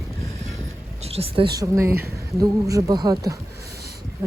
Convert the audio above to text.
Через те, що в неї дуже багато.